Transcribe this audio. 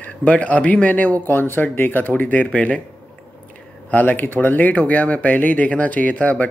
But अभी मैंने वो कॉन्सर्ट देखा थोड़ी देर पहले, हालांकि थोड़ा लेट हो गया, मैं पहले ही देखना चाहिए था। बट।